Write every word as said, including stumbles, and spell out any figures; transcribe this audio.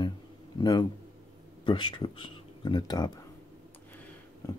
No brush strokes, I'm gonna dab.